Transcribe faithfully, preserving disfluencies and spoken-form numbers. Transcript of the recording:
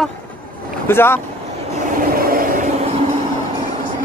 그자?